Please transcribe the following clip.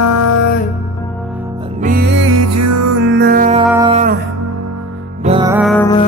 I need you now. By my